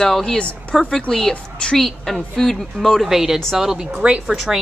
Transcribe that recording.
So he is perfectly treat and food motivated, so it'll be great for training.